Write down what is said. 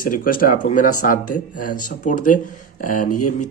Request है आप लोग मेरा साथ they and support they. And ये।